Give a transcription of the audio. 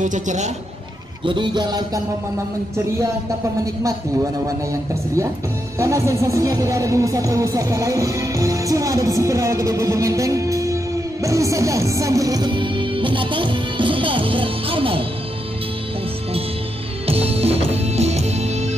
Cuaca cerah, jadi jalankan momen-momen ceria tanpa menikmati warna-warna yang tersedia. Karena sensasinya tidak ada di wisata-wisata lain, cuma ada di Situ Rawagede Bojong Menteng. Berwisata sambil ikut menata serta beramal. Tes, tes.